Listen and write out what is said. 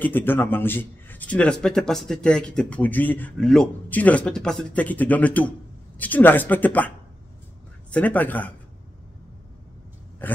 Qui te donne à manger, si tu ne respectes pas cette terre qui te produit l'eau, tu ne respectes pas cette terre qui te donne tout, si tu ne la respectes pas, ce n'est pas grave.